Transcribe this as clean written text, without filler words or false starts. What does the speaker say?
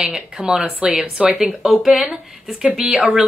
Kimono sleeves. So I think open, this could be a really